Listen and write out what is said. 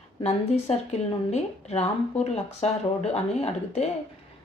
Nandi circle నుండి Rampur Luxa road అని అడిగితే.